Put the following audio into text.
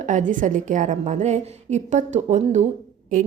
ಅರ್ಜಿ ಸಲ್ಲಿಕೆ ಆರಂಭ ಅಂದರೆ 21.